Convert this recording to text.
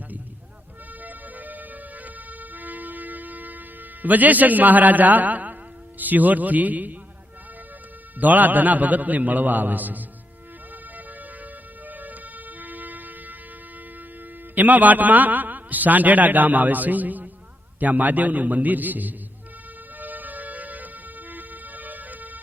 વિજયસંગ મહારાજા શિહોરથી ધોળા ધના ભગતને મળવા આવે છે. એમાં વાટમાં સાંઢેડા ગામ આવે છે, ત્યાં મહાદેવનું મંદિર છે.